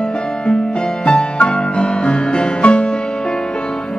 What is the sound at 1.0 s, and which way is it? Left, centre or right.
Music, left.